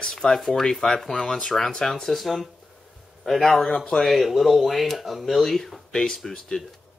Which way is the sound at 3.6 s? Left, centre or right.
Centre.